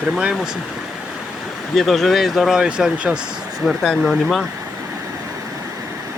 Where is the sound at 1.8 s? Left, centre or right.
Centre.